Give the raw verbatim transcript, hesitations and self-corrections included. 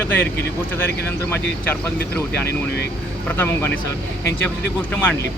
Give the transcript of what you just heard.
तयार केली. गोष्ट तयार केल्यानंतर माझे चार पाच मित्र होते, आणि वनवे, प्रताप मुंगाणे सर, यांच्यापाशी ती गोष्ट मांडली.